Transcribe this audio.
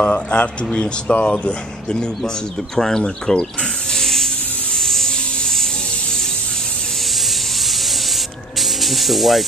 After we install the new, this is the primer coat. It's a white